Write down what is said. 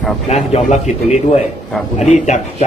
นะยอมรับผิดตรงนี้ด้วยอันนี้จาก